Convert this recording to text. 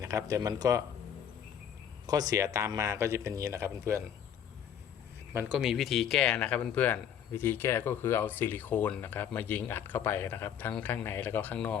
นะครับ แต่มันก็ ข้อเสียตามมาก็จะเป็นอย่างนี้นะครับเพื่อนๆ มันก็มีวิธีแก้นะครับเพื่อนๆ วิธีแก้ก็คือเอาซิลิโคนนะครับ มายิงอัดเข้าไปนะครับ ทั้งข้างในแล้วก็ข้างนอก